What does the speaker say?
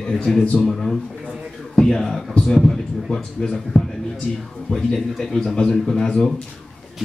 Children's Home around. Pia Kapsoya pale tumekuwa tukiweza kupanda miti kwa ajili ya zile titles ambazo niko nazo.